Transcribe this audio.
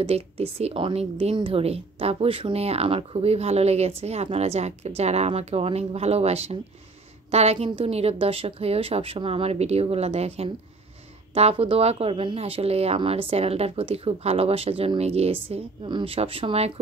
দেখতেছি অনেক দিন ধরে। তারপর শুনে আমার খুবই ভালো লেগেছে। আপনারা যারা আমাকে অনেক ভালোবাসেন তারা কিন্তু নীরব দর্শক হয়েও সবসময় আমার ভিডিওগুলো দেখেন। তা আপু দোয়া করবেন, আসলে আমার চ্যানেলটার প্রতি খুব ভালোবাসা জন্মে গিয়েছে। সব সময় খুব।